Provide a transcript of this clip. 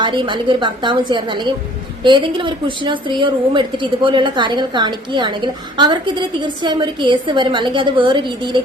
ഭാര്യയും അല്ലെങ്കിൽ ഒരു ഭർത്താവും ചേർന്ന് അല്ലെങ്കിൽ ഏതെങ്കിലും ഒരു പുരുഷനോ സ്ത്രീയോ റൂം എടുത്തിട്ട് ഇതുപോലെയുള്ള കാര്യങ്ങൾ കാണിക്കുകയാണെങ്കിൽ അവർക്കെതിരെ തീർച്ചയായും ഒരു കേസ് വരും, അല്ലെങ്കിൽ അത് വേറെ രീതിയിലേക്ക്.